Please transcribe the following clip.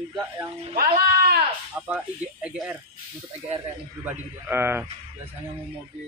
Juga yang apa EGR, untuk EGR kayak ini pribadi gitu ya. Biasanya mau mobil.